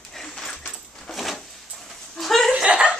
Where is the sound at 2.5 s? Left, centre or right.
Right.